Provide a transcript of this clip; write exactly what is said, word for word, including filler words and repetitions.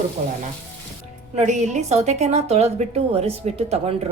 ಹುರ್ಕೊಳ್ಳೋಣ. ನೋಡಿ, ಇಲ್ಲಿ ಸೌತೆಕಾಯಿನ ತೊಳೆದ್ಬಿಟ್ಟು ಒರೆಸ್ಬಿಟ್ಟು ತಗೊಂಡಿರೋ.